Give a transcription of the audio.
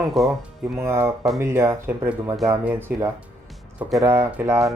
Ko, yung mga pamilya, syempre dumadami yan sila. So kailangan.